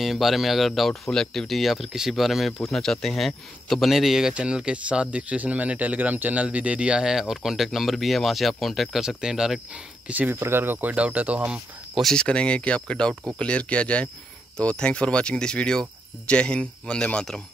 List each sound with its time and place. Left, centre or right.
0.0 s speech: centre
3.9 s speech: centre
4.3 s speech: right; by 9.0 s centre
9.0 s speech: centre
10.0 s speech: right
10.4 s speech: right
11.0 s speech: right
12.2 s speech: left